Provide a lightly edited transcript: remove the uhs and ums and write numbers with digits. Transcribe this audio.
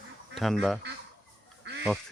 ঠান্ডা।